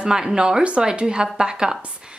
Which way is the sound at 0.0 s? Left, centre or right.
Centre.